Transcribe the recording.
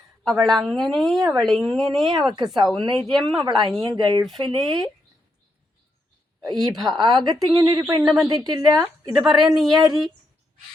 അവളങ്ങനെ, അവളിങ്ങനെ, അവൾക്ക് സൗന്ദര്യം, അവൾ അനിയൻ ഗൾഫില്, ഈ ഭാഗത്തിങ്ങനൊരു പെണ്ണ് വന്നിട്ടില്ല. ഇത് പറയാൻ നീ ആരി?